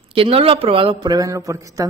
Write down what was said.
Quien no lo ha probado, pruébenlo porque está